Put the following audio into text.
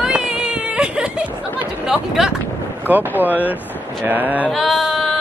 Year! Sa kajung nongga. Couples. Yan.